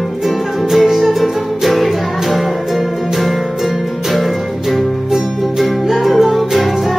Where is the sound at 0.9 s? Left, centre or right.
Centre.